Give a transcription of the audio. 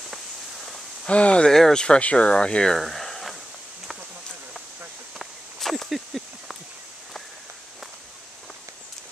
Ah, the air is fresher out here.